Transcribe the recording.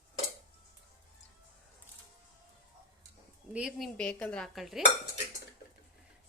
ನೀರು ನಿಮ್ಗೆ ಬೇಕಂದ್ರೆ ಹಾಕೊಳ್ರಿ.